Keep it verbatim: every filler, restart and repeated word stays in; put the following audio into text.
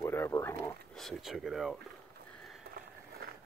Whatever, huh? So check it out.